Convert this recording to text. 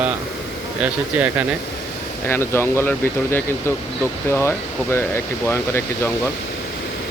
এসেছি এখানে। এখানে জঙ্গলের ভিতর দিয়ে কিন্তু ঢুকতে হয়, খুব একটি ভয়ঙ্কর একটি জঙ্গল।